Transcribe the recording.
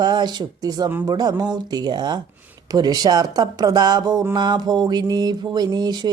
ശുക്തിസമ്പുടമൗക്തിക പുരുഷാർത്ഥപ്രദാ പൂർണ്ണ ഭോഗിനി ഭുവനേശ്വരി.